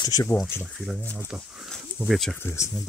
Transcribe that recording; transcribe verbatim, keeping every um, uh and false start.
Czy się włączy na chwilę, nie? No to bo wiecie, jak to jest, nie?